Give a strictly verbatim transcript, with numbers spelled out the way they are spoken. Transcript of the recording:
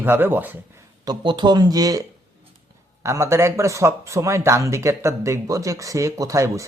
এইভাবে বসে। তো প্রথম যে আমাদের একবারে সব সময় ডান দিকেরটা দেখবো যে সে কোথায় বসে।